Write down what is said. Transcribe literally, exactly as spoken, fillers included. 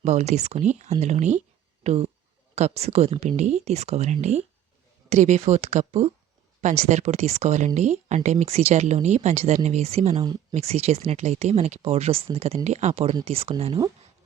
Bowl తీసుకుని అందులోని two cups గోధుమ పిండి తీసుకోవాలండి. Three by fourth cup పంచదార పొడి తీసుకోవాలండి. అంటే మిక్సీ జార్లోని పంచదారని వేసి మనం మిక్సీ చేసినట్లయితే మనకి పౌడర్ వస్తుంది కదండి, ఆ పౌడర్ని తీసుకున్నాను.